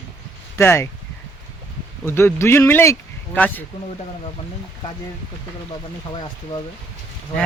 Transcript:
তাই ও দুজন মিলেই কাজ। অবশ্যই, কোনো ওটা কোনো ব্যাপার নেই, কাজের করতে কোনো ব্যাপার নেই, সবাই আসতে পারবে। সবাই।